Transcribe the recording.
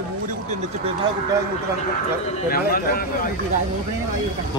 മൂരി കുട്ടി ഉണ്ട്. പെരുന്നാൾ കുട്ടികളെ.